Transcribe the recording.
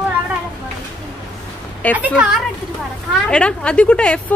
F. എടാ അതിക്കുട്ട, F.